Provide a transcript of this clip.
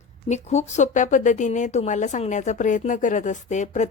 मी खूप सोप्या पद्धतीने तुम्हाला सांगण्याचा प्रयत्न करत असते.